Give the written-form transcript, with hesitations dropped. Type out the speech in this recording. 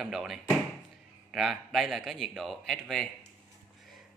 Độ này. Rồi, đây là cái nhiệt độ SV.